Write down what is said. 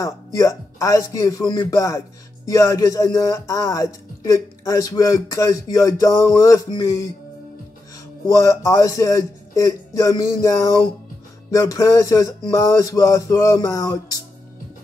You're asking for me back. You're just another ad. Look, I swear, 'cause you're done with me. What I said is to me now. The princess might as well throw him out.